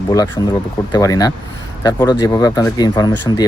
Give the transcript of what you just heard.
Blog সুন্দরভাবে করতে পারি না। তারপরও যেভাবে আপনাদেরকে ইনফরমেশন দিই।